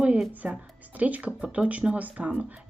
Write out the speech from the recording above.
Стрічка поточного стану.